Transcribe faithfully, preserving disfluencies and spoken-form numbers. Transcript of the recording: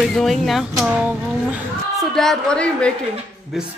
We're going now home. So Dad, what are you making? This.